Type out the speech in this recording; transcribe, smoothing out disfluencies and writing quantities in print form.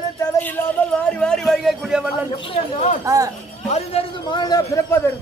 தடை இல்லாமல் வாரி வாரி வழங்கக்கூடிய வள்ளல். எப்படி அருதருது மாநில பிறப்பதற்கு.